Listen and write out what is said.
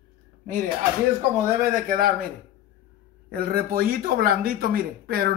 Mire, así es como debe de quedar, mire. El repollito blandito, mire. Pero